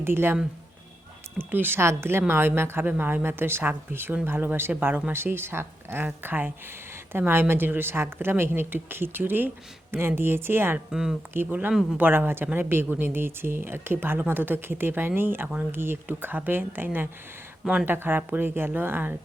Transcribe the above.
দিলাম একটু শাক দিলাম, মামিমা খাবে। মামিমা তো শাক ভীষণ ভালোবাসে, 12 মাসেই শাক খায়। তাই মামিমার জন্য একটু শাক দিলাম। এখানে একটু খিচুড়ি দিয়েছি, আর কি বললাম, বড়া ভাজা মানে বেগুনি দিয়েছি। ভালো মতো তো খেতে পায়নি, এখন গিয়ে একটু খাবে, তাই না? মনটা খারাপ করে গেল আর।